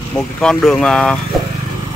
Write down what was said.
Một cái con đường.